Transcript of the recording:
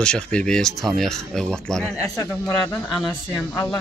Görüşək bir-bir, tanıyaq övladları. Mən Əsədov Muradın anasıyam. Allah.